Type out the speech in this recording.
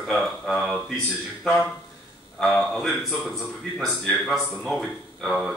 Тисяч гектар, але відсоток заповідності якраз становить.